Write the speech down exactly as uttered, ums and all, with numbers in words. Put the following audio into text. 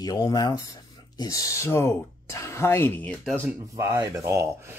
Eel mouth is so tiny. It doesn't vibe at all.